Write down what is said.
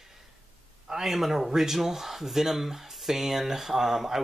I am an original Venom fan. I